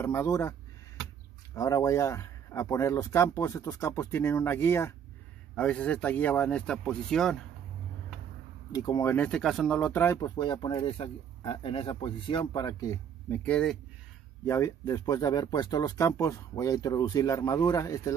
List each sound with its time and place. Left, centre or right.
0.0 s speech: centre
8.7 s speech: centre